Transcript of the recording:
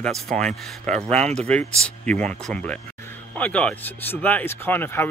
That's fine, but around the roots, you want to crumble it. All right guys, so that is kind of how